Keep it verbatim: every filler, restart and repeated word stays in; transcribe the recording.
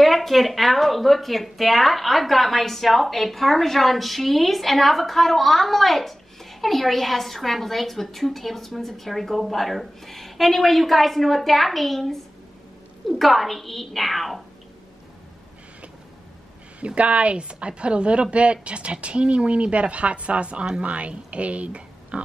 Check it out, look at that. I've got myself a Parmesan cheese and avocado omelet. And here he has scrambled eggs with two tablespoons of Kerrygold butter. Anyway, you guys know what that means. Gotta eat now. You guys, I put a little bit, just a teeny weeny bit of hot sauce on my egg.